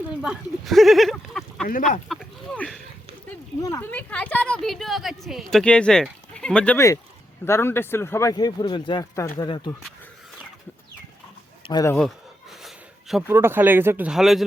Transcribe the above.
তুমি খাচ্ছ আর ভিডিও করছে। তো কি হয়েছে, মর যাবে? দারুণ টেস্ট ছিল, সবাই খেয়ে ফুরে ফেলছে এক তাড়াতাড়ি এত। এই দেখো সব পুরোটা খালি হয়ে গেছে, একটু ঝাল হয়েছিল।